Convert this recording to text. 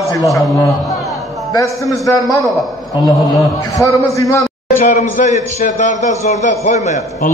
Allah Allah. Destimiz derman ola. Allah Allah. Küfarımız iman. Çarımıza yetişe, darda zorda koymaya.